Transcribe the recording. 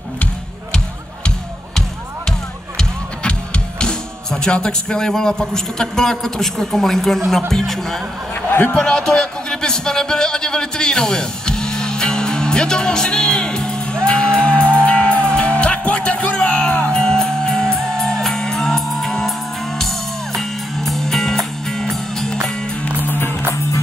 Začátek skvělý, ale pak už to tak bylo jako trošku jako malinko na píču, ne? Vypadá to, jako kdyby jsme nebyli ani v Litvínově. Je to možný? Tak pojďte, kurva!